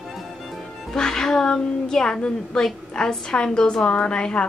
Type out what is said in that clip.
But yeah, and then like as time goes on, I have